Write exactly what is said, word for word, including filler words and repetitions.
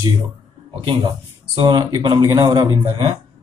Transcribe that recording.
Zero. ஓகேங்களா? So இப்போ நம்மளுக்கு என்ன வரும் அப்படின்னு பாருங்க.